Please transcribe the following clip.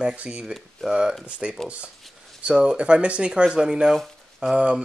Maxx C, the staples. So if I missed any cards, let me know.